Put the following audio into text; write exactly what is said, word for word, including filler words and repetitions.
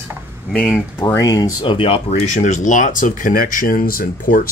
Main brains of the operation. There's lots of connections and ports.